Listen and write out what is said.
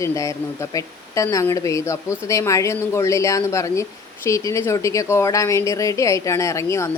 ഉണ്ടായിരുന്നു കേട്ടോ. പെട്ടെന്ന് അങ്ങോട്ട് പെയ്തു. അപ്പൂസതേ മഴയൊന്നും കൊള്ളില്ല എന്ന് പറഞ്ഞ് ഷീറ്റിന്റെ ചോട്ടിക്കൊക്കെ ഓടാൻ വേണ്ടി റെഡി ആയിട്ടാണ് ഇറങ്ങി വന്നത്.